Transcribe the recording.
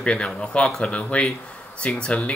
边了的话，可能会形成另。